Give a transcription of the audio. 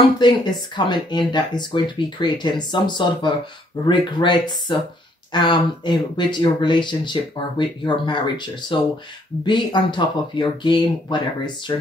Something is coming in that is going to be creating some sort of a regrets with your relationship or with your marriage. So be on top of your game, whatever is.